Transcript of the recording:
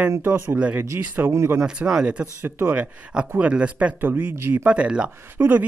Sul Registro Unico Nazionale del Terzo Settore a cura dell'esperto Luigi Patella, Ludovica